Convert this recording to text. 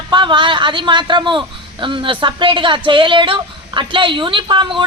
తప్ప అది మాత్రము సపరేట్గా చేయలేడు. అట్లే యూనిఫామ్ కూడా.